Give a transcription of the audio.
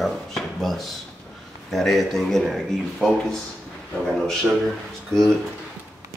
Shit bust. Got everything in there. Give you focus. Don't got no sugar. It's good.